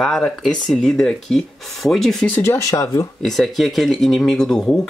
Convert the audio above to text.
Cara, esse líder aqui foi difícil de achar, viu? Esse aqui é aquele inimigo do Hulk.